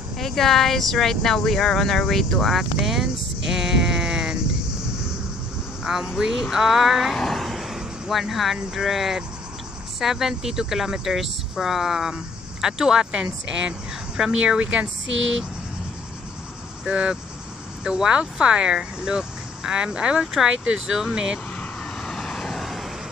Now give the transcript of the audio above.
Hey guys, right now we are on our way to Athens, and we are 172 kilometers from to Athens, and from here we can see the wildfire. Look, I will try to zoom it.